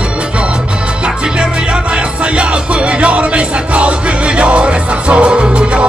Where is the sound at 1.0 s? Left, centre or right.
Right.